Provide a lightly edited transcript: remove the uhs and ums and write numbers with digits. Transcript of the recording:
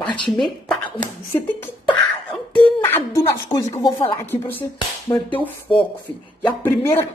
Parte mental. Você tem que estar antenado nas coisas que eu vou falar aqui pra você manter o foco, filho. E a primeira